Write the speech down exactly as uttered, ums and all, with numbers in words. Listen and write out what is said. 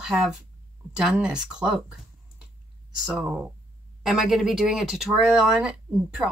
Have done this cloak. So am I gonna be doing a tutorial on it?